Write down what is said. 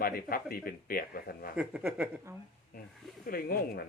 บาดนี้ผักตีเป็นแปดว่าซั่นว่า เอา ก็เลยงงนั่น